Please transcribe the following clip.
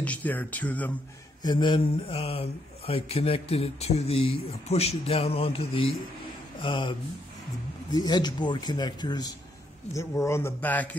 There to them, and then I connected it to the, pushed it down onto the edgeboard connectors that were on the back